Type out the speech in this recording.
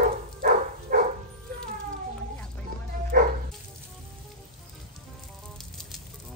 ตรงนั้นอยากไปด้วย